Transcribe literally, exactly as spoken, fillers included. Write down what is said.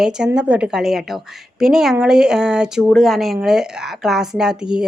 ചെന്നപ്പോൾ തൊട്ട് കളി കേട്ടോ. പിന്നെ ഞങ്ങൾ ചൂട് കാരണം ഞങ്ങൾ ക്ലാസ്സിന്റെ അകത്തേക്ക്.